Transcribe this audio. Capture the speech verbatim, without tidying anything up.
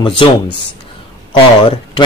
Chromosomes or.